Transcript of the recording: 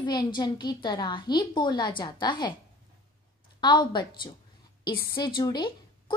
व्यंजन की तरह ही बोला जाता है। आओ बच्चों, इससे जुड़े।